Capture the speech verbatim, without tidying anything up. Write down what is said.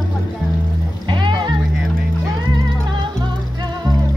Probably handmade too.